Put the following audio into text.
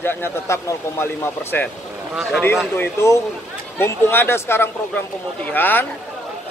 Pajaknya tetap 0,5%. Jadi untuk itu, mumpung ada sekarang program pemutihan,